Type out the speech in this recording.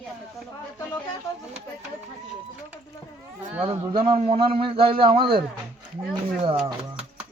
এবারে দুজনের মনের মিল চাইলে আমাদের কি? বাবা।